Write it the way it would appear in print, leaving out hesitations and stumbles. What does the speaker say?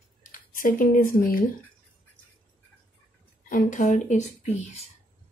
Second is mail. And third is peas.